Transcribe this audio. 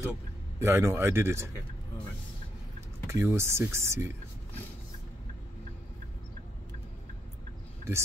Open. Yeah, I know, I did it. Okay, all right. Q6C. This.